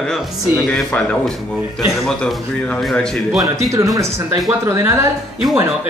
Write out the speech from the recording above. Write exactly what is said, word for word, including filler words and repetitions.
¿No? Sí. Lo que me falta. Uy, un terremoto vino un amigo de Chile. Bueno, título número sesenta y cuatro de Nadal. Y bueno,